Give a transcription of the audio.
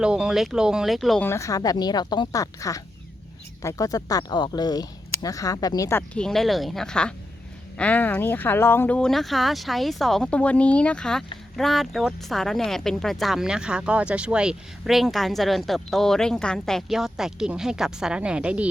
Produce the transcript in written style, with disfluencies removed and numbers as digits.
ลงเล็กลงเล็กลงนะคะ แบบนี้เราต้องตัดค่ะ แต่ก็จะตัดออกเลยนะคะ แบบนี้ตัดทิ้งได้เลยนะคะ อ้าวนี่ค่ะลองดูนะคะใช้2ตัวนี้นะคะ ราดรดสาระแหน่เป็นประจำนะคะ ก็จะช่วยเร่งการเจริญเติบโต เร่งการแตกยอดแตกกิ่งให้กับสาระแหน่ได้ดี